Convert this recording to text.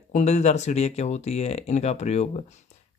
कुंडलीदार सीढ़ियाँ क्या होती है, इनका प्रयोग।